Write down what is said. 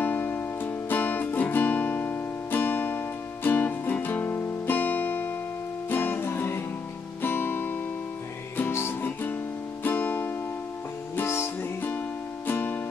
I like where you sleep when you sleep.